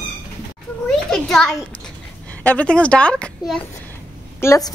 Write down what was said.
Really dark. Everything is dark? Yes. Let's.